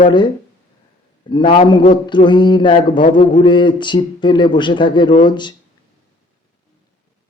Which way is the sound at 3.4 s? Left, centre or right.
Centre.